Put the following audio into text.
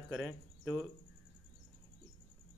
करें तो।